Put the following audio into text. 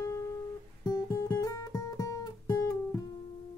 (no speech)